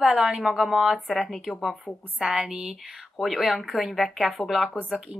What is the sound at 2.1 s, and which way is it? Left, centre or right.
Speech, centre.